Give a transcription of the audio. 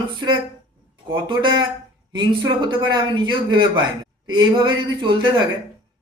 মানুষরা কতটা হিংস্র হতে পারে আমি নিজেও ভেবে পাই না। তো এইভাবে যদি চলতে থাকে।